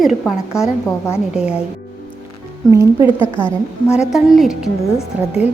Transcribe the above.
ഒരു പണക്കാരൻ പോവാനിടയായി. മീൻപിടുത്തക്കാരൻ മരത്തണലിലിരിക്കുന്നത് ശ്രദ്ധയിൽ.